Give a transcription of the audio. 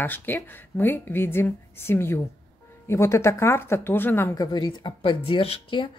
Мы видим семью. И вот эта карта тоже нам говорит о поддержке.